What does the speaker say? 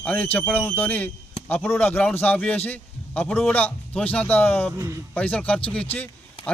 అని చెప్పడంతో అప్పుడు కూడా గ్రౌండ్ సాఫ్ చేసి అప్పుడు కూడా తోచినంత పైసలు ఖర్చుకు ఇచ్చి.